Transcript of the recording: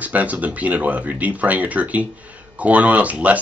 Expensive than peanut oil. If you're deep frying your turkey, corn oil is less.